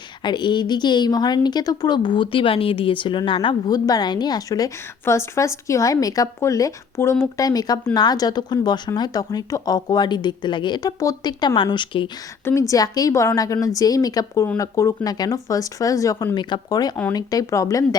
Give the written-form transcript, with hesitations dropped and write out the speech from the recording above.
আর এইদিকে এই মহারানীকে তো পুরো ভূতই বানিয়ে দিয়েছিল। না না, ভূত বানায়নি, আসলে ফার্স্ট ফার্স্ট কী হয়, মেকআপ করলে পুরো মুখটায় মেকআপ না যতক্ষণ বসানো হয় তখন একটু অকওয়ার্ডই দেখতে লাগে। এটা প্রত্যেকটা মানুষকেই, তুমি যাকেই বলো না কেন, যেই মেকআপ করুক না কেন, ফার্স্ট ফার্স্ট যখন মেকআপ করে অনেকটাই প্রবলেম।